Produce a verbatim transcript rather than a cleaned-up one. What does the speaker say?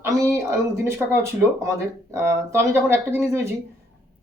আমি এবং দীনেশ কাকাও ছিল আমাদের, আহ, তো আমি যখন একটা জিনিস দেখেছি।